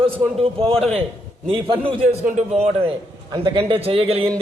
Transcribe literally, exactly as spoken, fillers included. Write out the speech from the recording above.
చేసుకుంటూ పోవడమే, నీ పని నువ్వు చేసుకుంటూ పోవడమే, అంతకంటే చేయగలిగింది.